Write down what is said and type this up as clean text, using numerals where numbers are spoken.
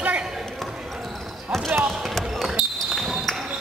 8秒。